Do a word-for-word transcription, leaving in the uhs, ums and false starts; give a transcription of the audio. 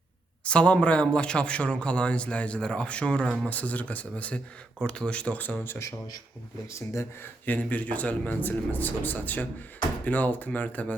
Salam rayon Bakı Abşeron kanalının izləyiciləri. Abşeron rayon Masazır qəsəbəsi Qurtuluş doxsan üç yaşayış kompleksində yeni bir gözəl mənzilimiz çıxıb satışa. Bina altı mərtəbəli.